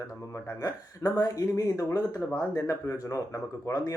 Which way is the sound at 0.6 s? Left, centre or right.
Left.